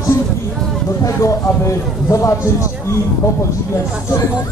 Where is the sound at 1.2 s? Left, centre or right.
Left.